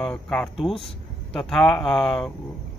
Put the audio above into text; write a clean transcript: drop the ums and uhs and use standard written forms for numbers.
कारतूस तथा।